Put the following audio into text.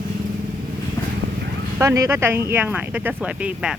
ต้นนี้ก็จะเอียงๆหน่อยก็จะสวยไปอีกแบบ